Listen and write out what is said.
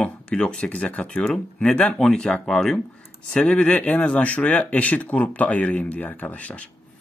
Vlog 8'e katıyorum. Neden 12 akvaryum? Sebebi de en azından şuraya eşit grupta ayırayım diye arkadaşlar.